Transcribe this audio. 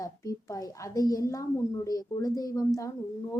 தப்பிப்பாய். அதையெல்லாம் உன்னுடைய குலதெய்வம் தான் உன்னோடு.